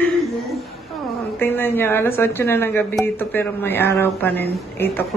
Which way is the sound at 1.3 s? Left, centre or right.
Centre.